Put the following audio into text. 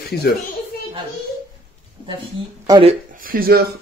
Freezer. Ah oui. Ta fille. Allez, Freezer.